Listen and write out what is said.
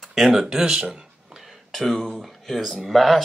In addition to his